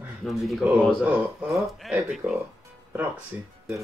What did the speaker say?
Non vi dico cosa. Oh, epico. Roxy.